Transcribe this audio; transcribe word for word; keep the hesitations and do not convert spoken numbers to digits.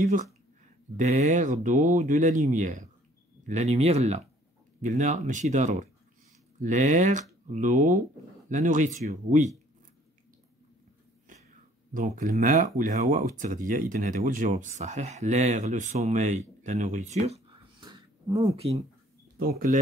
D'air, d'eau, de la lumière. La lumière لا، قلنا ماشي ضروري. L'air, l'eau, la nourriture, oui. Donc الماء والهواء والتغذية، إذا هذا هو الجواب الصحيح. L'air, le sommeil, la nourriture ممكن. Donc.